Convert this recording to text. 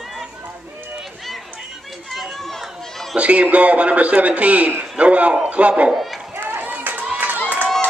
Muskingum goal by number 17, Noel Kleppel.